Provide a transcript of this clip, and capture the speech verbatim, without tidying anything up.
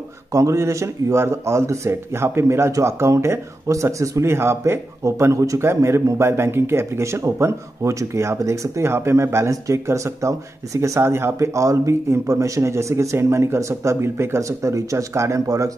Congratulation, you are all the set. यहाँ पे मेरा जो अकाउंट है वो सक्सेसफुली यहाँ पे ओपन हो चुका है, मेरे मोबाइल बैंकिंग के एप्लीकेशन ओपन हो चुकी है। यहाँ पे देख सकते हो, यहाँ पे मैं बैलेंस चेक कर सकता हूँ। इसी के साथ यहाँ पे ऑल भी इंफॉर्मेशन है, जैसे कि सेंड मनी कर सकता हूँ, बिल पे कर सकता हूँ, recharge card and products.